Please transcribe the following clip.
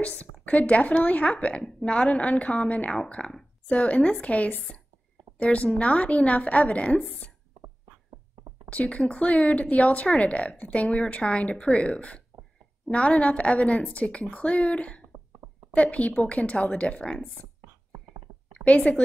Could definitely happen, not an uncommon outcome. So in this case, there's not enough evidence to conclude the alternative, the thing we were trying to prove. Not enough evidence to conclude that people can tell the difference. Basically,